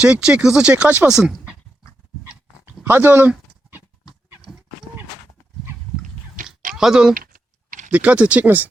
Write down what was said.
Çek çek, hızlı çek, kaçmasın. Hadi oğlum. Hadi oğlum. Dikkat et, çekmesin.